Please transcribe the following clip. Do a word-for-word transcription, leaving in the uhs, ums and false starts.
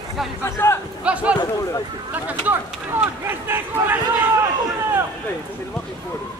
Ja, weg, weg. Lekker, door. Nee, het is helemaal geen voordeel.